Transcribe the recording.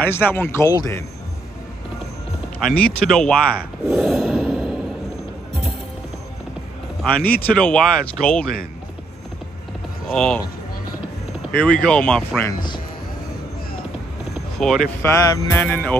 Why is that one golden? I need to know why. I need to know why it's golden. Oh, here we go, my friends. 45.99.